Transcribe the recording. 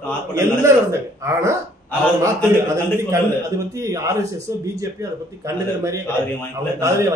எல்லாம் நடந்தாங்க. ஆனா அதை பத்தி RSS BJP அதை பத்தி கண்டுக்கிற மாதிரியே கிடையாது. அவங்க காதுலயே.